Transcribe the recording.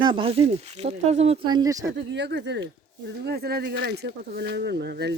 না ভাজিনি, তত্তার জন্য রানলে। তো গিয়া কইছে রে, কত।